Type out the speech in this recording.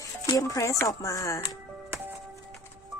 The Empress ออกมา